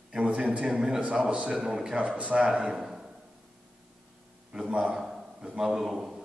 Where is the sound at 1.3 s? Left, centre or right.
Right.